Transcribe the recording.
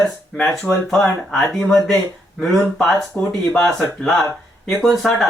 Mutual fund आदीमध्ये मिळून 5 कोटी 62 लाख 59.